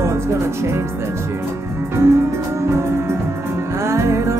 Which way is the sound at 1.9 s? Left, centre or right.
Right.